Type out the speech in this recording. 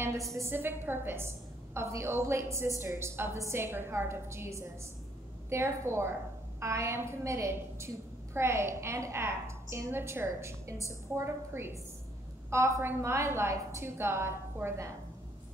And the specific purpose of the Oblate Sisters of the Sacred Heart of Jesus. Therefore, I am committed to pray and act in the church in support of priests, offering my life to God for them.